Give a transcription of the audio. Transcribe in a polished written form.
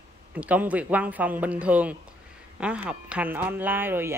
Công việc văn phòng bình thường, học hành online rồi.